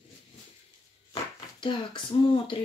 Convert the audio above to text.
Так, смотрим.